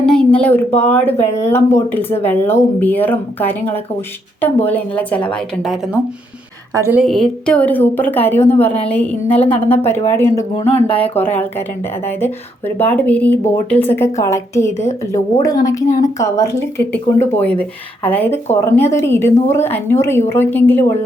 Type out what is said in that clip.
തന്നെ ഇന്നലെ ഒരുപാട് വെള്ളം ബോട്ടിൽസ്, വെള്ളവും ബിയറും കാര്യങ്ങളൊക്കെ ഇഷ്ടം പോലെ ഇന്നലെ ചിലവായിട്ടുണ്ടായിരുന്നു. അതിൽ ഏറ്റവും ഒരു സൂപ്പർ കാര്യമെന്ന് പറഞ്ഞാൽ ഇന്നലെ നടന്ന പരിപാടി കൊണ്ട് ഗുണമുണ്ടായ കുറേ ആൾക്കാരുണ്ട്. അതായത് ഒരുപാട് പേര് ഈ ബോട്ടിൽസൊക്കെ കളക്ട് ചെയ്ത് ലോഡ് കണക്കിനാണ് കവറിൽ കെട്ടിക്കൊണ്ട് പോയത്. അതായത് കുറഞ്ഞതൊരു 200-500 യൂറോയ്ക്കെങ്കിലും ഉള്ള.